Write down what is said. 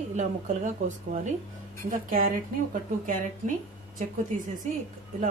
ఇలా ముక్కలుగా కోసుకోవాలి. ఇంకా క్యారెట్ని ఒక 2 క్యారెట్ని చెక్కు తీసేసి ఇలా.